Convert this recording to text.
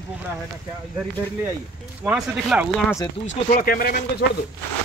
Cobra है ना क्या, इधर इधर ले आइए, वहाँ से दिखला, वहाँ से। तू इसको थोड़ा कैमरामैन को छोड़ दो।